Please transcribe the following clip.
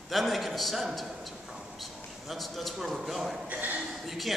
Then they can ascend to problem solving. That's where we're going. But you can't